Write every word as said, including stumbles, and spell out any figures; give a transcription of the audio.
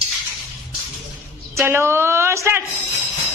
ચલો, સ્ટાર્ટ.